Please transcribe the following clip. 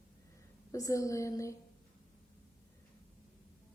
Зелений.